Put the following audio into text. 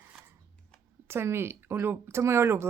Це моя улюблена.